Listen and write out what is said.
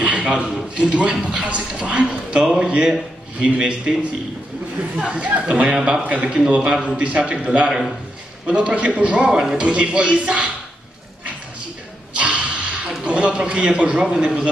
Показую. Ти друге показуй, давай. То є інвестиції. То моя бабка закинула пару тисячок доларів. Воно трохи пожоване, То є віза. Воно трохи є пожоване, бо за